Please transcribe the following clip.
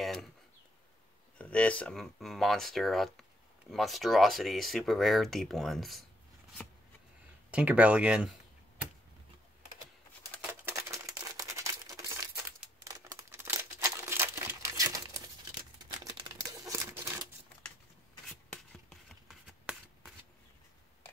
And this monstrosity, super rare deep ones. Tinkerbell again.